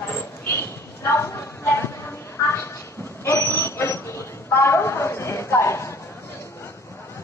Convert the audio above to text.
3 নম্বর প্ল্যাটফর্মে আসছে। এটি একটি 12 কোচের গাড়ি।